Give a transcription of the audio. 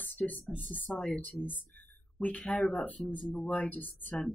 Justice and societies. We care about things in the widest sense.